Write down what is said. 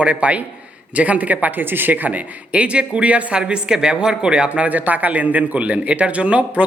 পরে পাই যেখান থেকে পাঠিয়েছি সেখানে। এই যে কুরিয়ার সার্ভিসকে ব্যবহার করে আপনারা যে টাকা লেনদেন করলেন, এটার জন্য।